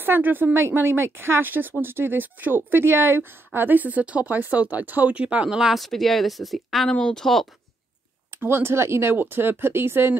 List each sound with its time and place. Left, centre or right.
0.0 s speech: right; by 5.9 s centre
5.9 s speech: centre
6.9 s speech: centre
8.3 s speech: right